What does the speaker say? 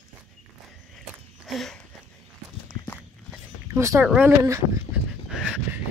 I'm gonna start running.